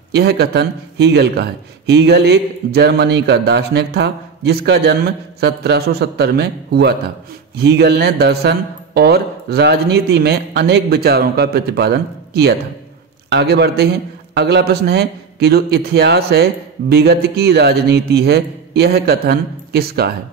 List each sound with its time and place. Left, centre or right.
0.1 s a man's voice: right